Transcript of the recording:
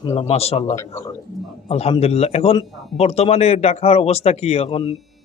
মাশাআল্লাহ, আলহামদুলিল্লাহ। এখন বর্তমানে ঢাকার অবস্থা কি এখন?